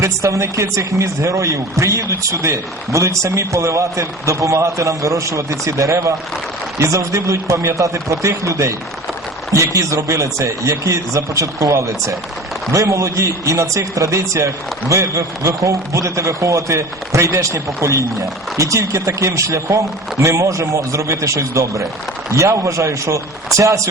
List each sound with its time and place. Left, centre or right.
0.0 s speech: right